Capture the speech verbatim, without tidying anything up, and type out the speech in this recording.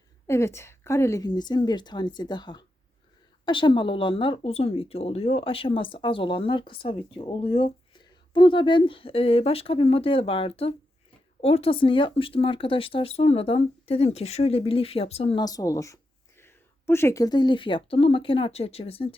Evet, kare lifimizin bir tanesi daha. Aşamalı olanlar uzun video oluyor. Aşaması az olanlar kısa video oluyor. Bunu da ben başka bir model vardı. Ortasını yapmıştım arkadaşlar. Sonradan dedim ki şöyle bir lif yapsam nasıl olur? Bu şekilde lif yaptım ama kenar çerçevesini